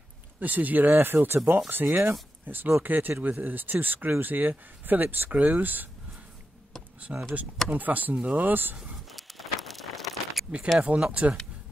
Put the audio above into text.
This is your air filter box here. It's located with, there's two screws here, Phillips screws. So just unfasten those. Be careful not to